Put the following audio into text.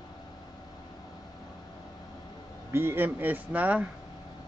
BMS na.